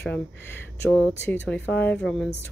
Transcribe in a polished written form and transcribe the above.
From Joel 2:25, Romans.